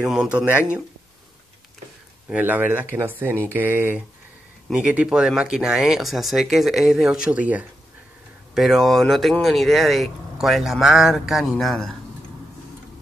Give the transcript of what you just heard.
Un montón de años. La verdad es que no sé ni qué tipo de máquina es. O sea, sé que es de 8 días, pero no tengo ni idea de cuál es la marca ni nada.